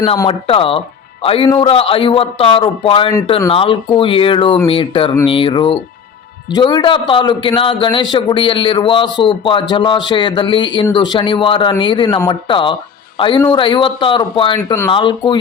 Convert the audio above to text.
ಮಟ್ಟ 556.47 ಮೀಟರ್ ನೀರು. ಜೋಯಿಡಾ ತಾಲೂಕಿನ ಗಣೇಶಗುಡಿಯಲ್ಲಿರುವ ಸೂಪ ಜಲಾಶಯದಲ್ಲಿ ಇಂದು ಶನಿವಾರ ನೀರಿನ ಮಟ್ಟ 556.4.